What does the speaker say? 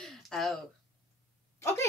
Oh. Okay.